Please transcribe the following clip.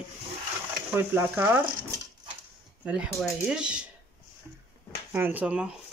خويا البلاكار الحوايج، ها نتوما.